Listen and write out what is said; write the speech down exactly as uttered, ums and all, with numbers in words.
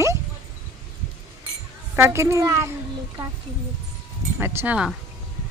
काकीने? आणली काकीने. अच्छा.